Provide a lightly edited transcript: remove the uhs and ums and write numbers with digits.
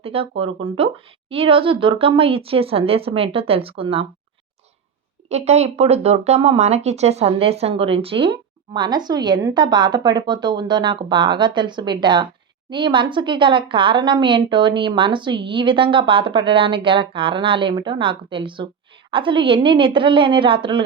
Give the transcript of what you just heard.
కోరుకుంటూ ఈరోజు దుర్గమ్మ ఇచ్చే సందేశం ఏంటో తెలుసుకుందాం. ఇక ఇప్పుడు దుర్గమ్మ మనకిచ్చే సందేశం గురించి, మనసు ఎంత బాధపడిపోతూ ఉందో నాకు బాగా తెలుసు బిడ్డ. నీ మనసుకి గల కారణం ఏంటో, నీ మనసు ఈ విధంగా బాధపడడానికి గల కారణాలు ఏమిటో నాకు తెలుసు. అసలు ఎన్ని నిద్రలేని రాత్రులు.